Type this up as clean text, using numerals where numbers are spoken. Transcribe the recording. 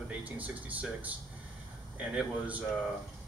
1866, and it was.